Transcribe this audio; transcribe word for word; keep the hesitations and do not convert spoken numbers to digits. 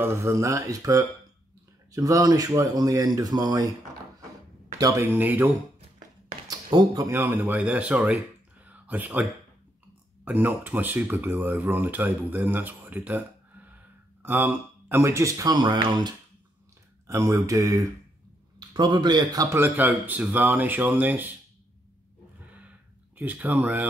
Other than that is put some varnish right on the end of my dubbing needle. Oh, got my arm in the way there, sorry. I, I, I knocked my super glue over on the table then, that's why I did that. Um, and we just come round and we'll do probably a couple of coats of varnish on this. Just come round.